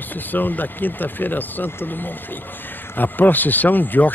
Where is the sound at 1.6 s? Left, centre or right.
Left.